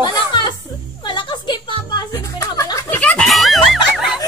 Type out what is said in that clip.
Malakas! Malakas kay Papa. Sino pinakamalakas?